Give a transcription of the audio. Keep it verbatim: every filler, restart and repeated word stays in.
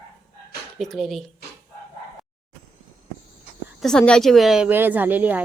पिकलेली. तर संध्याकाळची वेळ वेळ झालेली आहे.